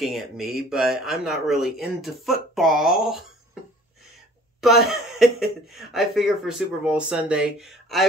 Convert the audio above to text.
At me, but I'm not really into football. But I figure for Super Bowl Sunday, I